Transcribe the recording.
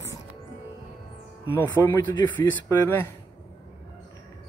Não foi muito difícil para ele, né?